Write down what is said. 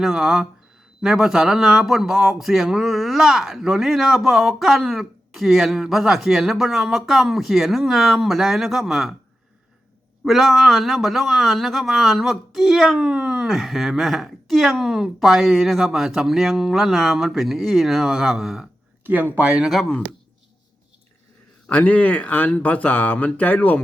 นะครับ ในภาษาล้านนาเปิ้นบ่ออกเสียงละตั๋วนี้นะ เปิ้นเอากั้นเขียน ภาษาเขียนนะ เปิ้นเอามาก้ำเขียนหื้องามบ่ได้นะครับ เวลาอ่านนะ บ่ต้องอ่านนะครับ อ่านว่าเกี้ยง หันก่อ เกี้ยงไปนะครับ สำเนียงล้านนามันเป๋นอี้นะครับ เกี้ยงไปนะครับ อันนี้อันภาษามันใจ๊ร่วม